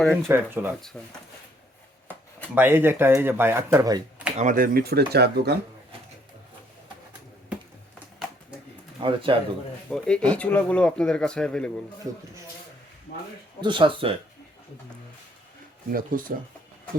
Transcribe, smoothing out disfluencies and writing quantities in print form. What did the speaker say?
Infrared চুলা। আচ্ছা। ভাই, এই যে একটা, এই যে ভাই আক্তার ভাই, আমাদের মিটফোর্ডের চার দোকান, আমাদের চার দোকান। ও, এই চুলাগুলো আপনাদের কাছে অ্যাভেলেবল? কিন্তু সাশ্রয় না, খুচরা।